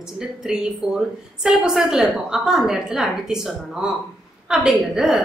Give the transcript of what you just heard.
வச்சுட்டு 3 4 சில புத்தகத்துல இருக்கும். அப்ப அந்த இடத்துல அழுத்தி சொல்லணும் அப்படிங்கிறது.